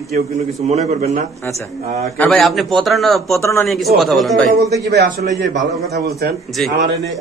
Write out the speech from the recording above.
কেউ কোনো কিছু মনে করবেন না। আচ্ছা, আর ভাই আপনি প্রতারণা নিয়ে কিছু কথা বলেন ভাই। বলতে কি ভাই, আসলে যে ভালো কথা বলছেন, আমার এনে।